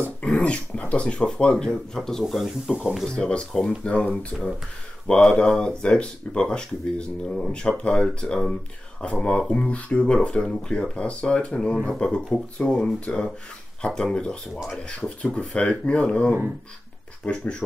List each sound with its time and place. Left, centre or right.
0.2 s speech: centre
3.1 s speech: centre
14.5 s speech: centre
15.0 s speech: centre